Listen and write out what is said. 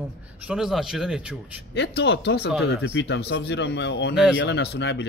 Što ne znači da neće ući. E to sam teo da te pitam, s obzirom ona i Jelena su najbolje.